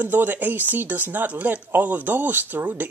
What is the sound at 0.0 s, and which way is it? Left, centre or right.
Speech, right.